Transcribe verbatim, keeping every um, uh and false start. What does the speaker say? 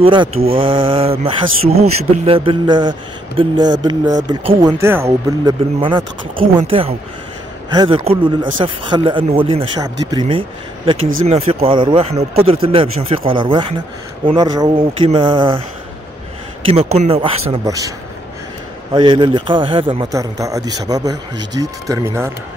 قدراته، ما حسوهوش بال بال بال بال بالقوة نتاعو، بالمناطق القوة نتاعو. هذا كله للأسف خلى انه ولينا شعب déprimé، لكن لازمنا نفيقوا على رواحنا، وبقدره الله باش نفيقوا على رواحنا ونرجعوا كما كما كنا وأحسن برشا. هيا إلى اللقاء. هذا المطار نتاع اديس ابابا جديد، terminal.